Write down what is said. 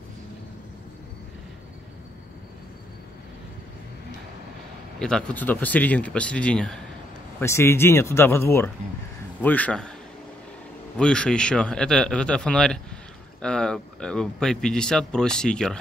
Итак, вот сюда, посерединке, посередине. Посередине, туда, во двор. Выше. Выше еще. Это фонарь P50 Pro Seeker.